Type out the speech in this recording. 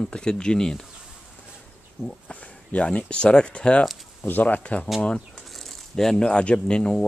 منطقة جنين، يعني سرقتها وزرعتها هون لأنه أعجبني إنه.